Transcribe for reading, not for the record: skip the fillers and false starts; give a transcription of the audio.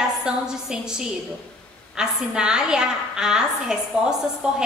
De sentido. Assinale as respostas corretas.